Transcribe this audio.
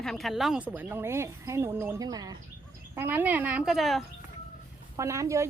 ทำคันล่องสวนตรงนี้ให้นูนๆขึ้นมา ดังนั้นเนี่ยน้ำก็จะ พอน้ำเยอะ